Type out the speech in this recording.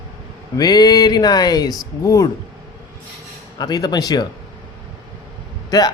Very nice, good. आता इथं पण श त्या.